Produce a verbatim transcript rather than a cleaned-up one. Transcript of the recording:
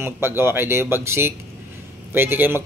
Magpagawa kay Leo Bagsik. Pwede kayo mag